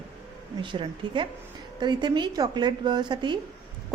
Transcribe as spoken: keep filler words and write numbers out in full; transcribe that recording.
मिश्रण. ठीक आहे, तर इथे मी चॉकलेटसाठी.